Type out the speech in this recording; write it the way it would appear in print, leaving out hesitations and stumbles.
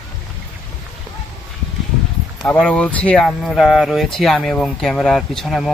আবারও বলছি, আমরা রয়েছি আমি এবং ক্যামেরার পিছনে।